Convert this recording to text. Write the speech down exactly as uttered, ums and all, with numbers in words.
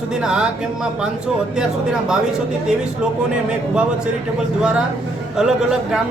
સુધીના આ કેમ્પમાં પાંચસો, અત્યાર સુધીના બાવીસોથી ત્રેવીસ લોકોને મેં કુબાવત ચેરિટેબલ દ્વારા અલગ અલગ ગામ.